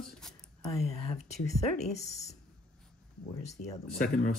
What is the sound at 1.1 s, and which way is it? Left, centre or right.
Speech, left.